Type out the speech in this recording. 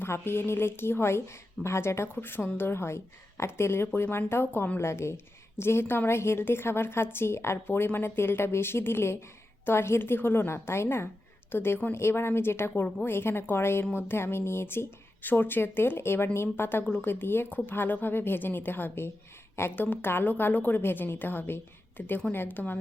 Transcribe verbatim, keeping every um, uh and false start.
ভাপিয়ে নিলে কি হয়, ভাজাটা খুব সুন্দর হয় আর তেলের পরিমাণটাও কম লাগে। যেহেতু আমরা হেলদি খাবার খাচ্ছি আর পরিমাণে তেলটা বেশি দিলে তো আর হেলদি হলো না, তাই না? তো দেখুন, এবার আমি যেটা করব, এখানে কড়াইয়ের মধ্যে আমি নিয়েছি সর্ষের তেল। এবার নিম পাতাগুলোকে দিয়ে খুব ভালোভাবে ভেজে নিতে হবে, একদম কালো কালো করে ভেজে নিতে হবে। তো দেখুন, একদম আমি।